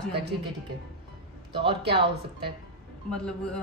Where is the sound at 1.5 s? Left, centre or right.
Right.